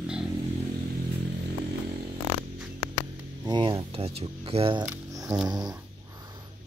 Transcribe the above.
Ini ada juga.